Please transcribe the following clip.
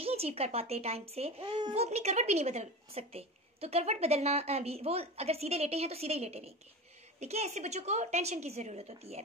Achieve कर पाते time से, वो अपनी करवट भी नहीं बदल सकते। तो करवट बदलना भी, वो अगर सीधे लेटे हैं तो सीधे ही लेटे रहेंगे। देखिए, ऐसे बच्चों को टेंशन की ज़रूरत होती है।